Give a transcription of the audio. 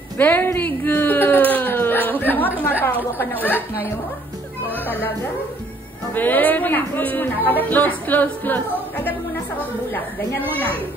Very good. Mo, tumatawa ka na ulit ngayon. Oh, talaga? Oh, Very close muna, close muna. Kagat muna. Close, close, close. Kagat muna sa bulak. Ganyan muna.